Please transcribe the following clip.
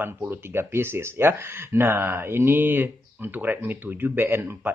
83 pieces ya. Nah, ini untuk Redmi 7 BN4.